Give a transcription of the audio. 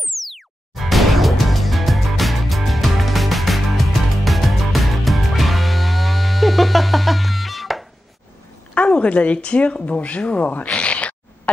Amoureux de la lecture, bonjour.